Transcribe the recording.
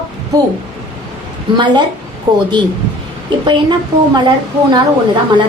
பூ மலர் கோதி. இப்போ என்ன பூ மலர்? பூனாலும் ஒன்று தான், மலர்.